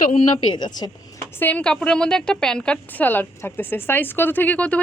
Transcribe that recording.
একটা উন্না পেয়ে যাচ্ছেন। সেম কাপড়ের মধ্যে একটা প্যান কার্ড সালোয়ার থাকতেছে। সাইজ কত থেকে কত?